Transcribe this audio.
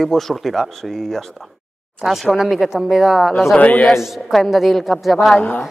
Doncs sortiràs i ja està. Clar, és que una mica també de les agulles, que hem de dir el cap avall.